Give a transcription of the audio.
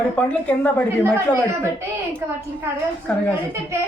పండ్లు కింద పడిపోయి మట్టిలో పడిపోయి కాబట్టి ఇంకా వాటిని కడగాల్సి కడగాల్సి. కడిగితే.